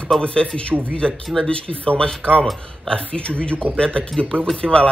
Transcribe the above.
Pra você assistir o vídeo aqui na descrição, mas calma, assiste o vídeo completo aqui, depois você vai lá.